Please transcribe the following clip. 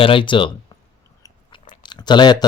करायचं. चला.